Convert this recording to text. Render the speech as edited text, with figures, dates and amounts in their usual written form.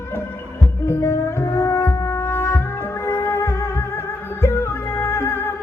นางเจ้าลืม